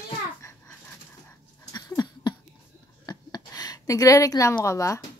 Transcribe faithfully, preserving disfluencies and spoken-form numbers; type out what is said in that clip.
Nagre-reklamo ka ba?